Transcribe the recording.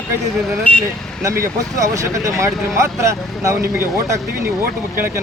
4-5 ದಿನದಲ್ಲಿ ನಮಗೆ ಬಸ್ಸು ಅವಶ್ಯಕತೆ ಮಾಡಿದರೆ ಮಾತ್ರ ನಾವು ನಿಮಗೆ ಓಟ್ ಹಾಕ್ತೀವಿ. ನೀವು ಓಟ್ ಕೇಳೋಕ್ಕೆ.